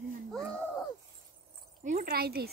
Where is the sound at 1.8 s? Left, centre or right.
Right.